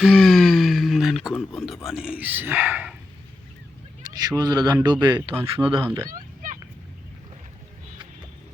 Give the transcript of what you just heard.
দেন কোন বন্ধু বানিয়ে গেছে। সূর্যটা যখন ডুবে তখন সুন্দর দেখান যায়।